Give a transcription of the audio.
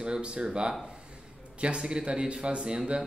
Vai observar que a Secretaria de Fazenda